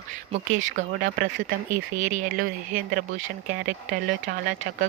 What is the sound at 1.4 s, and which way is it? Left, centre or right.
Speech, right.